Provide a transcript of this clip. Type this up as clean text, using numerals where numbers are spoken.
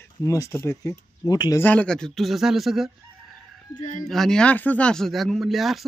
मस्तपैकी उठलं झालं का ते तुझं झालं सगळं? आणि आरसंच आरसं आणि म्हणले आरसं.